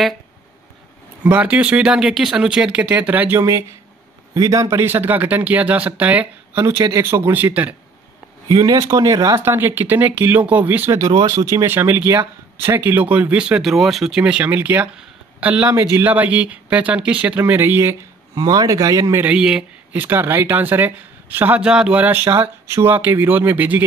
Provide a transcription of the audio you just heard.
भारतीय संविधान के किस अनुच्छेद के तहत राज्यों में विधान परिषद का गठन किया जा सकता है? अनुच्छेद 169। यूनेस्को ने राजस्थान के कितने किलों को विश्व धरोहर सूची में शामिल किया? 6 किलों को विश्व धरोहर सूची में शामिल किया। अल्लाह में जिल्लाबाई की पहचान किस क्षेत्र में रही है? मांड गायन में रही है। इसका राइट आंसर है। शाहजहां द्वारा शाह शुआ के विरोध में भेजी गई।